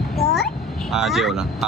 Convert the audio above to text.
हा, जेवला.